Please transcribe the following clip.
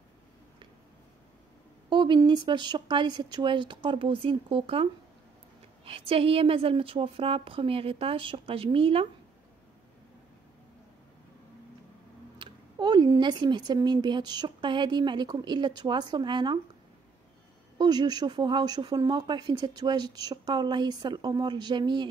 وبالنسبة للشقه اللي تتواجد قرب وزين كوكا، حتى هي مازال متوفرة، premier étage، شقه جميلة. وللناس اللي مهتمين بهاد الشقة هذه ما عليكم الا تواصلوا معنا وجيو شوفوها وشوفوا الموقع فين تتواجد الشقة، والله يسر الأمور للجميع.